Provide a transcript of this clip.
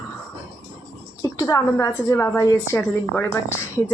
একটু তো আনন্দ আছে যে বাবাই এসছে এতদিন পরে, বাট এই যে।